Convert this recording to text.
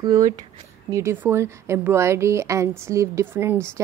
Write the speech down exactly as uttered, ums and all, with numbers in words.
Cute, beautiful embroidery and sleeve different style.